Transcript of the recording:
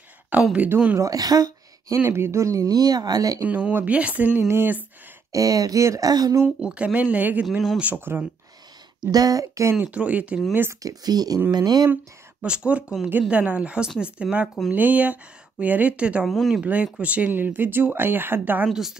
أو بدون رائحة. هنا بيدل ليه على إن هو بيحسن لناس غير أهله، وكمان لا يجد منهم شكرا. ده كانت رؤية المسك في المنام. بشكركم جدا على حسن استماعكم ليا، ويا ريت تدعموني ب like و share للفيديو. اي حد عنده.